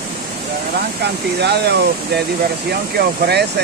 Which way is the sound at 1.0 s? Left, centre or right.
Right.